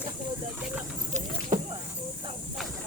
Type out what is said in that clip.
Madadala ko.